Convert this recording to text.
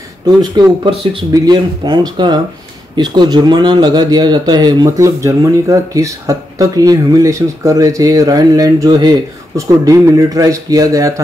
तो इसके ऊपर 6 बिलियन पाउंड्स का इसको जुर्माना लगा दिया जाता है। मतलब जर्मनी का किस हद तक ये ह्यूमिलेशन कर रहे थे। राइनलैंड जो है उसको डीमिलिटराइज किया गया था।